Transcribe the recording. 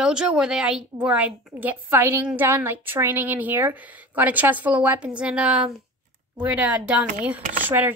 Dojo where I get fighting done, like training in here. Got a chest full of weapons and weird dummy, Shredder.